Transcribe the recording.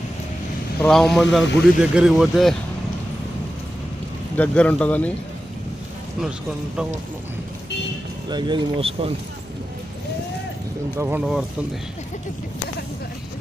రామ మందిరాల గుడి దగ్గరికి పోతే దగ్గర ఉంటుందని నడుచుకుంటూ పోతున్నాం. లగేజ్ మోసుకొని ఎంత పండు పడుతుంది.